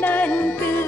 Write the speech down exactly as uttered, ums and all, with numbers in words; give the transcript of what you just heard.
咱。